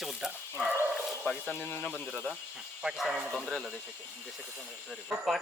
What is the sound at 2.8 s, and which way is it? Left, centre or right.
Speech, centre.